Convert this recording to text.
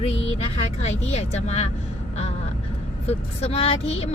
รีนะคะ ใครที่อยากจะมา ฝึกสมาธิ